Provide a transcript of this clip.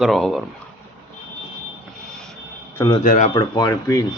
કરો સવારમાં. ચલો, ત્યારે આપણે પાણી પીને.